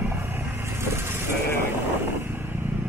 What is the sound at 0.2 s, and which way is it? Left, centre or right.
Vehicle, right.